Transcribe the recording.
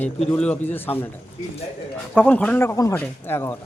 PW অফিসের সামনেটা। কখন ঘটনাটা কখন ঘটে? 11টা।